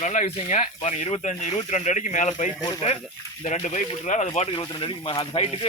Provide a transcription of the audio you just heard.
நல்ல விஷயங்க. பாருங்க, 25 22 அடிக்கு மேலே பைப் போட்டு இந்த ரெண்டு பைப் விட்டுறாரு. அது பாட்டுக்கு 22 அடிக்கு அந்த ஹைட்டுக்கு.